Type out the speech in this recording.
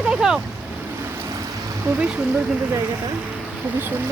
দেখো, খুবই সুন্দর কিন্তু জায়গাটা, খুবই সুন্দর।